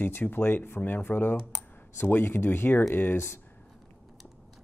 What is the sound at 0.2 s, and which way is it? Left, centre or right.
Speech, left.